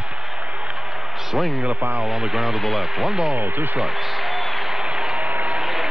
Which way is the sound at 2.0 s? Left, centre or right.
Centre.